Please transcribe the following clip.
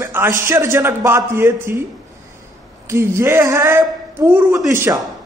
आश्चर्यजनक बात यह थी कि यह है पूर्व दिशा।